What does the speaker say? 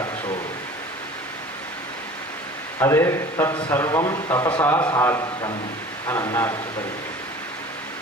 అదే తత్సర్వం తపసా సాధ్యం అని అన్నారు చివరికి.